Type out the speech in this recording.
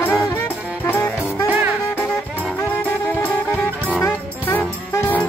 (no speech)